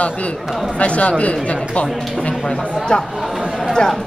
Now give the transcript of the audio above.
はグー、最初はグー、じゃんけんぽん。先攻もらいます。じゃあ。